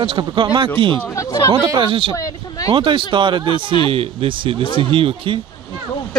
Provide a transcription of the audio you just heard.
Marquinhos, conta pra gente, conta a história desse rio aqui.